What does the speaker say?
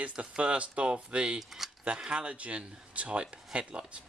Is the first of the halogen type headlights.